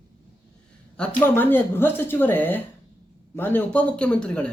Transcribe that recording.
ಅಥವಾ ಮಾನ್ಯ ಗೃಹ ಸಚಿವರೇ, ಮಾನ್ಯ ಉಪಮುಖ್ಯಮಂತ್ರಿಗಳೇ.